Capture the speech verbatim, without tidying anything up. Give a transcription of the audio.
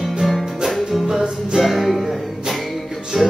ไม่ต้องมาสนใจใยดีกับฉัน